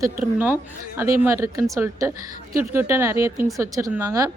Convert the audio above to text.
இருந்தோம். அதே மாதிரி இருக்குன்னு சொல்லிட்டு க்யூட் க்யூட்டாக நிறைய திங்ஸ் வச்சுருந்தாங்க.